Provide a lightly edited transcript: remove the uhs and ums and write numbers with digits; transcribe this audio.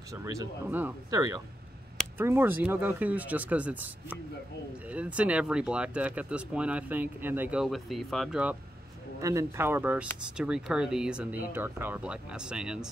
For some reason. I don't know. There we go. 3 more Xeno Gokus, just because it's in every black deck at this point, I think, and they go with the 5-drop. And then Power Bursts to recur these and the Dark Power Black Mask Saiyans.